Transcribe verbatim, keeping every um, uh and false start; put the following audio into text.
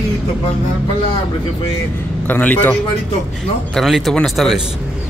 Para, para el hambre, jefe. Carnalito. Para igualito, ¿no? Carnalito, buenas tardes.